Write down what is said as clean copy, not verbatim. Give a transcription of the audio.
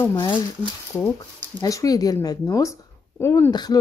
فرماج محكوك مع شوية ديال المعدنوس، وندخلو.